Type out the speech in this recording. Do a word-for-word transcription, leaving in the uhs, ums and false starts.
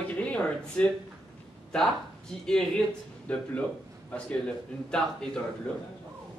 Créer un type tarte qui hérite de plat, parce que le- une tarte est un plat.